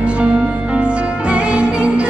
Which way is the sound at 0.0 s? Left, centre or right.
Centre.